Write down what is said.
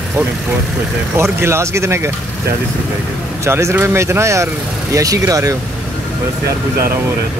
और बहुत कुछ है। और गिलास कितने के? 40 रुपए के। 40 रुपए में इतना यार यशी करा रहे हो? बस यार गुजारा हो रहा है।